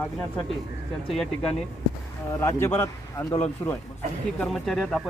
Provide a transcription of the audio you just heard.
मागण्यांसाठी त्यांचं या ठिकाणी राज्यभरात आंदोलन सुरू आहे. आणखी कर्मचारी आहेत आपण.